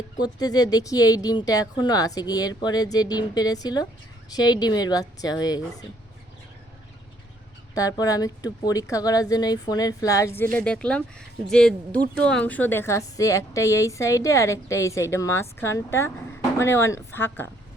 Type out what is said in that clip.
করতে যে দেখি এই ডিমটা এখনও আছে কি, এরপরে যে ডিম পেড়েছিল সেই ডিমের বাচ্চা হয়ে গেছে। তারপর আমি একটু পরীক্ষা করার জন্য এই ফোনের ফ্ল্যাশ জেলে দেখলাম যে দুটো অংশ দেখাচ্ছে, একটা এই সাইডে আর একটা এই সাইডে, মাঝখানটা মানে ফাঁকা।